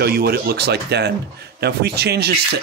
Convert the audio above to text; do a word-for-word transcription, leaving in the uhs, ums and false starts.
Show you what it looks like then. Now if we change this to